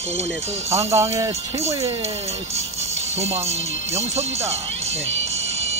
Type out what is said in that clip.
공원에서 한강의 최고의 조망 명소입니다. 네.